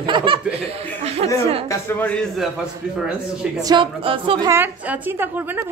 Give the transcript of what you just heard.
Customer is first preference. So ভাইয়ার চিন্তা করবেন না।